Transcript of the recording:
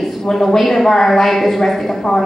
When the weight of our life is resting upon